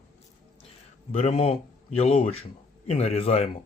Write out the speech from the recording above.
Беремо яловичину і нарізаємо.